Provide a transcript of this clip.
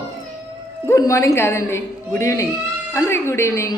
Good morning కాదండి, good evening. అందరికీ good evening.